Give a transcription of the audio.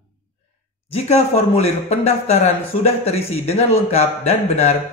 Jika formulir pendaftaran sudah terisi dengan lengkap dan benar,